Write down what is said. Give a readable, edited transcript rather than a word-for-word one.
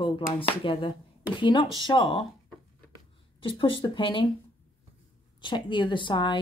Fold lines together. If you're not sure, just push the pin in, check the other side.